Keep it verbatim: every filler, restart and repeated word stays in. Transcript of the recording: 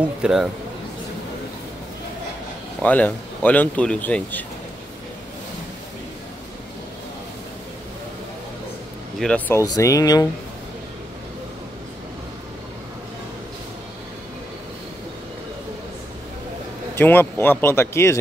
Ultra. Olha, olha o antúrio, gente. Girassolzinho. Tem uma, uma planta aqui, gente.